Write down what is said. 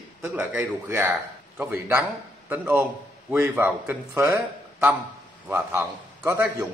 tức là cây ruột gà, có vị đắng, tính ôn, quy vào kinh phế, tâm và thận, có tác dụng.